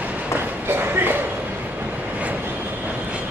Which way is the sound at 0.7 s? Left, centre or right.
Right.